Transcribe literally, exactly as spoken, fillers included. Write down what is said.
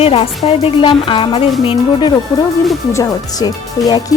রাস্তায় দেখলাম আমাদের মেন রোডের ওপরেও কিন্তু পূজা হচ্ছে, ওই একই।